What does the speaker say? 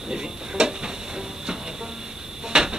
Maybe.